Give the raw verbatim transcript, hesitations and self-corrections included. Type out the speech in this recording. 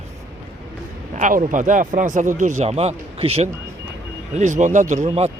Avrupa'da, Fransa'da duracağım ama kışın Lizbon'da dururum.